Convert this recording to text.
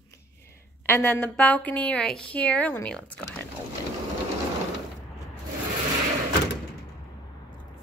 And then the balcony right here. Let's go ahead and open.